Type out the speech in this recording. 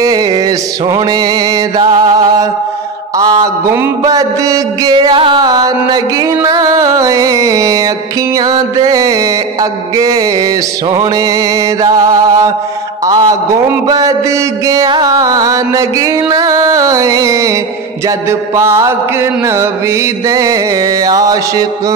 सोने दा। आ गुंबद गया नगीना ए अखियां दे अग्गे सोने दा। आ गुंबद गया नगीना ए जद पाक नबी दे आशिक।